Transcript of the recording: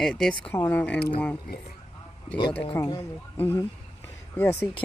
At this corner and one the other corner. Mm-hmm. Yeah, see.